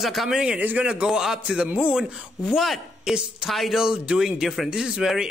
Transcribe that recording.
Are coming in. It's going to go up to the moon. What is Tidel doing different? This is very